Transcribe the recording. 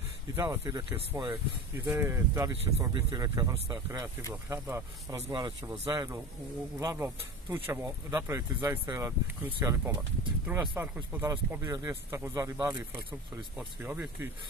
I davati neke svoje ideje, da li će to biti neka vrsta kreativnog huba, razgovarat ćemo zajedno. Uglavnom, tu ćemo napraviti zaista jedan krucijalni pomak. Druga stvar koju smo danas pominjali jesu takozvani mali infrastrukturni sportski objekti.